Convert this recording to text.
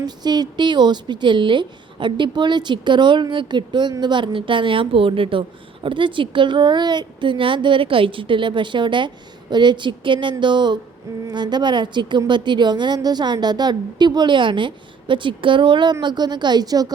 City ഹോസ്പിറ്റലിൽ അടിപൊളി chicken roll കിട്ടുമെന്ന് പറഞ്ഞിട്ടാണ് ഞാൻ പോകുന്നത് കേട്ടോ. അവിടുത്തെ ചിക്കൻ റോൾ ഞാൻ ഇതുവരെ കഴിച്ചിട്ടില്ല. പക്ഷെ അവിടെ ഒരു ചിക്കൻ എന്തോ എന്താ പറയുക, ചിക്കൻ പത്തിരിയോ അങ്ങനെ എന്തോ സാധനം ഉണ്ട്, അത് അടിപൊളിയാണ്. അപ്പോൾ ചിക്കൻ റോൾ നമുക്കൊന്ന് കഴിച്ചു നോക്കാം.